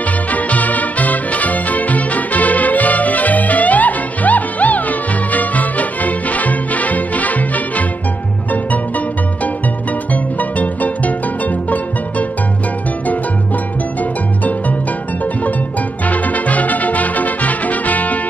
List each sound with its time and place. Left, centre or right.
0.3 s music: left
10.6 s music: left
16.1 s music: left